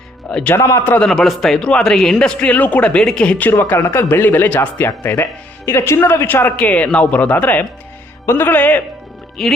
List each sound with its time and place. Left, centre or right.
0.3 s a man's voice: centre
3.5 s speech: left
5.2 s speech: left
9.4 s speech: centre